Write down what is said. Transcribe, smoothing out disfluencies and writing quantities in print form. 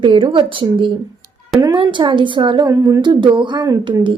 పేరు వచ్చింది. హనుమాన్ చాలీసాలో ముందు దోహా ఉంటుంది.